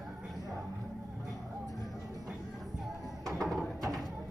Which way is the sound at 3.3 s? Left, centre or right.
Centre.